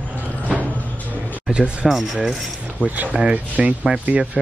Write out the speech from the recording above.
I just found this, which I think might be a